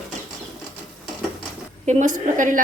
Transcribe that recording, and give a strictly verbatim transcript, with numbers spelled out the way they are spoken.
हे मस्त प्रकारे.